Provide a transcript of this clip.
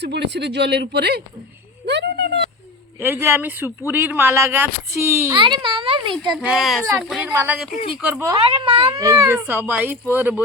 পড়েছিল জলের উপরে। না, না, না, না। এই যে আমি সুপুরির মালা গাচ্ছি। আরে মামা, হ্যাঁ, সুপুরির মালা গেঁথে কি করব? এই যে সবাই পরবো।